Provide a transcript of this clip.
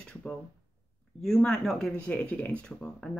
Trouble. You might not give a shit if you get into trouble, and